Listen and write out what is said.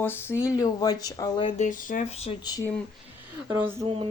Посилювач, але дешевше, чим розумний.